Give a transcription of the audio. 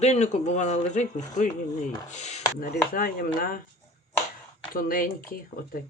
Холодильнику, бо вона лежить, ніхто її не їсть. Нарізаємо на тоненькі отакі.